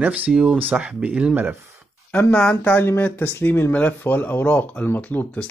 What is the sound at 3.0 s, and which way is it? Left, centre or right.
Speech, left.